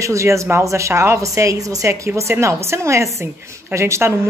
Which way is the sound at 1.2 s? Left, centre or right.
Right.